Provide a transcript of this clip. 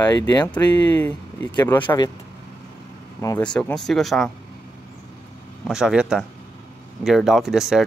Aí dentro e quebrou a chaveta. Vamos ver se eu consigo achar uma chaveta Gerdau que dê certo.